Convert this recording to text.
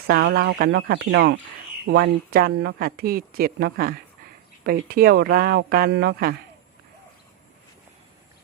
สาวลาวกันเนาะค่ะพี่น้อง วันจันทร์เนาะค่ะที่7เนาะค่ะ ไปเที่ยวลาวกันเนาะค่ะ